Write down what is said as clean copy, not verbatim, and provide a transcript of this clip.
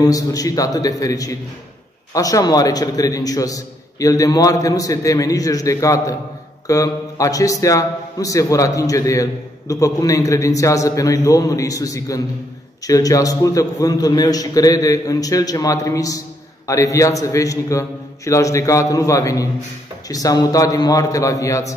Un sfârșit atât de fericit. Așa moare cel credincios. El de moarte nu se teme nici de judecată, că acestea nu se vor atinge de el, după cum ne încredințează pe noi Domnul Iisus zicând: Cel ce ascultă cuvântul meu și crede în Cel ce m-a trimis, are viață veșnică și la judecată nu va veni, ci s-a mutat din moarte la viață.